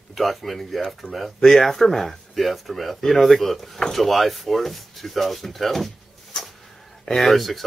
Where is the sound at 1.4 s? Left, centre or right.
Centre.